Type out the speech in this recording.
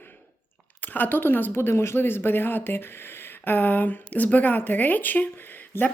А тут у нас буде можливість збирати речі для.